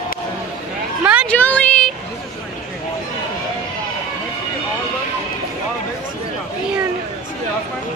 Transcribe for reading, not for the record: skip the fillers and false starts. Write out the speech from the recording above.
Come on, Julie! Man.